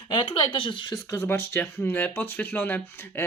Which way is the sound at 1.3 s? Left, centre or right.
Left.